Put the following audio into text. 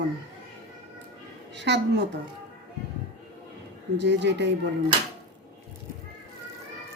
স্বাদ মতো, যে যেটাই বলুন।